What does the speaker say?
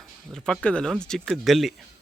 ಅದ್ರ ಪಕ್ಕದಲ್ಲಿ ಒಂದು ಚಿಕ್ಕ ಗಲ್ಲಿ.